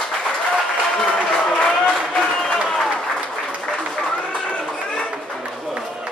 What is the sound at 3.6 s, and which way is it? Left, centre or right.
Music, centre.